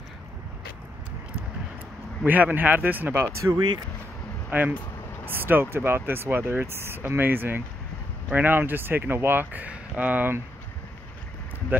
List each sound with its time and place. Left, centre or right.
2.2 s speech: right
3.2 s speech: right
4.5 s speech: right